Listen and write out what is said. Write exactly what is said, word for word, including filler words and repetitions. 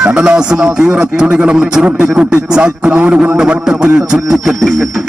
കടലാസും കീറത്തുണികളും ചുരുട്ടിക്കൂട്ടി ചാക്കുനൂലുകൊണ്ട് വട്ടത്തിൽ ചുറ്റിക്കെട്ടി.